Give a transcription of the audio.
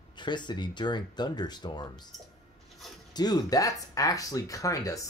Electricity during thunderstorms. Dude, that's actually kind of